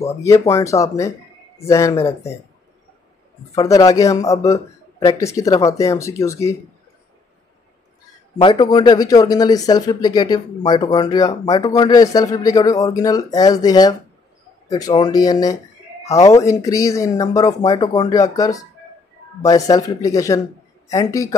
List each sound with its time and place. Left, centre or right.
0.2 s speech: centre
3.5 s speech: centre
8.4 s speech: centre